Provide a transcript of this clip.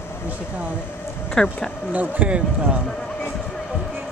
What you call it? Curb cut. No curb problem.